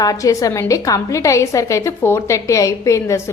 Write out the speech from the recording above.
చేసామండి. కంప్లీట్ అయ్యేసరికి అయితే 4:30 అయిపోయింది అసలు.